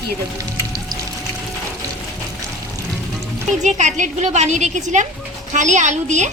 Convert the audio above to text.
দিয়ে দেবো। এই যে কাটলেটগুলো বানিয়ে রেখেছিলাম খালি আলু দিয়ে।